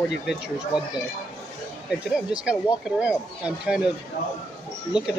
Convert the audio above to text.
Adventures one day. And today I'm just kind of walking around. I'm kind of looking.